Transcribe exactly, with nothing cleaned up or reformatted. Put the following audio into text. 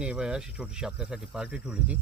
नाही बाई, अशी छोटीशी आपल्यासाठी पार्टी ठेवली होती.